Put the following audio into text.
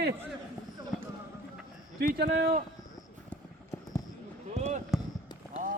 뒤에 있잖아요. Good.